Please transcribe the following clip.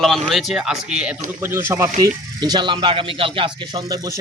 চলমান রয়েছে। আজকে এতটুকু পর্যন্ত সমাপ্তি। ইনশাআল্লাহ আমরা আগামীকালকে আজকে সন্ধ্যায় বসে।